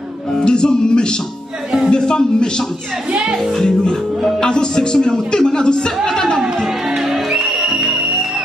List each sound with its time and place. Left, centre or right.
0.3 s music: left
1.9 s a man's voice: left
3.6 s a man's voice: left
7.0 s music: centre